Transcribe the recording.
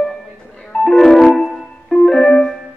All the way to the arrow.